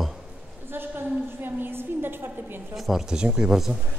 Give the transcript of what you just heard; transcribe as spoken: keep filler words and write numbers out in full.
Za szklanymi drzwiami jest winda, czwarte piętro. Czwarte, dziękuję bardzo.